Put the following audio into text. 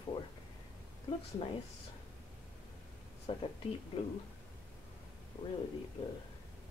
It looks nice. It's like a deep blue. Really deep blue.